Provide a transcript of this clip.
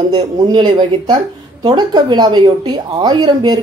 முன்னிலை வகித்தார். தொடக்க விழாவையொட்டி 1000 பேருக்கு.